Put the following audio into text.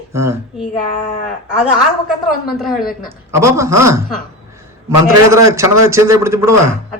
ಈಗ ಅದ ಆಗ್ಬೇಕಂದ್ರ ಒಂದ್ ಮಂತ್ರ ಹೇಳ್ಬೇಕು ನಾ. ಅಬ್ಬಬ್ಬ, ಹಾ. ಮಂತ್ರ ಹೇಳಿದ್ರೆ ಕ್ಷಣದಾಗ ಚೇಂಜ್ ಆಗ್ಬಿಡ್ತಿ ಬಿಡುವ.